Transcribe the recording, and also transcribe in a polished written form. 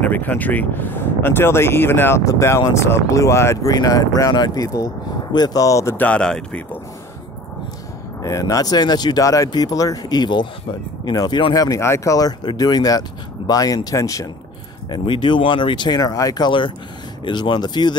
Every country until they even out the balance of blue-eyed, green-eyed, brown-eyed people with all the dot-eyed people. And not saying that you dot-eyed people are evil, but you know, if you don't have any eye color, they're doing that by intention. And we do want to retain our eye color. It is one of the few